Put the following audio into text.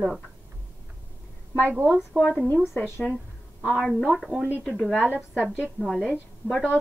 My goals for the new session are not only to develop subject knowledge but